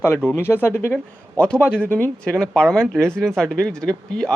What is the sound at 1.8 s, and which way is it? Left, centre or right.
Speech, left.